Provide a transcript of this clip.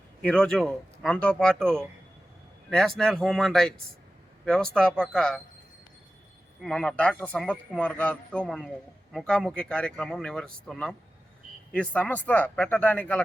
ఈరోజు మనతో పాటు national human rights వ్యవస్థాపక మన డాక్టర్ సంపత్ కుమార్ గారితో మనము ముఖాముఖి కార్యక్రమం నిర్వహిస్తున్నాం. ఈ సంస్థ పెట్టడానికి గల